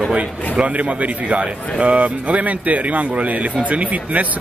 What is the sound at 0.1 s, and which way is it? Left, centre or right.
Speech, right.